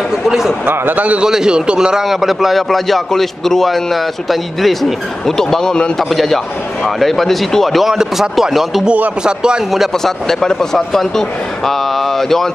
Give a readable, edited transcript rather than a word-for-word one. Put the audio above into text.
Ke kolej tu? Ha, datang ke kolej tu untuk menerangkan kepada pelajar-pelajar Kolej Perguruan Sultan Idris ni untuk bangun menentang penjajah. Ha, daripada situ dia orang ada persatuan, dia orang tubuhkan persatuan, kemudian daripada persatuan tu dia orang